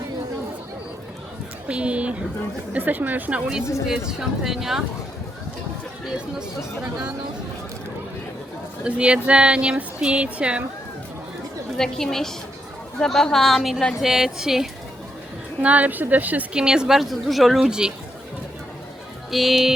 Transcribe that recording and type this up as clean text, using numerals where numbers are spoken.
I jesteśmy już na ulicy, gdzie jest świątynia. Jest mnóstwo straganów z jedzeniem, z piciem, z jakimiś zabawami dla dzieci. No ale przede wszystkim jest bardzo dużo ludzi. I